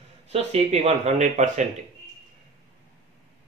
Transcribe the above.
So CP1 100%.